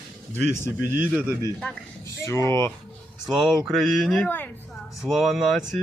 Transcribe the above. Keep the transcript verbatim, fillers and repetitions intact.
двісті підійде тобі? Так. Все. Слава Україні! Героям слава! Слава нації!